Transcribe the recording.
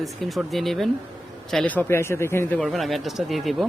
Screenshot দিয়ে নেবেন, চাইলে শপে এসে দেখে নিতে পারবেন, আমি অ্যাড্রেসটা দিয়ে দিব।